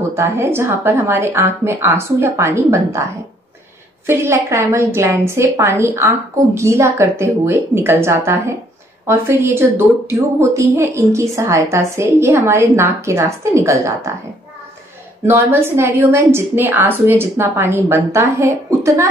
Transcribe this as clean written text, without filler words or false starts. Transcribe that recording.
होता है जहां पर हमारे आंख में आंसू या पानी बनता है। फिर लैक्राइमल ग्लैंड से पानी आंख को गीला करते हुए निकल जाता है और फिर ये जो दो ट्यूब होती हैं इनकी सहायता से ये हमारे नाक के रास्ते निकल जाता है। नॉर्मल सिनेरियो में जितने आंसू या जितना पानी बनता है उतना